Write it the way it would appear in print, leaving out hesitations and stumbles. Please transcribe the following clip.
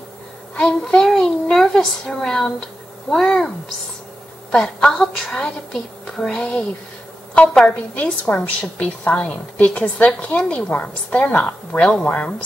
I'm very nervous around worms, but I'll try to be brave. Oh, Barbie, these worms should be fine because they're candy worms. They're not real worms.